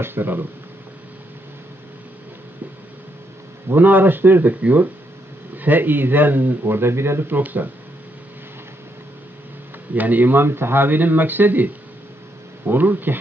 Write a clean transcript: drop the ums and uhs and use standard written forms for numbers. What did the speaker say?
Araştıralım. Bunu araştırdık diyor. Feizen orada bir elif noksan. Yani İmam Tahavi'nin maksedi olur ki.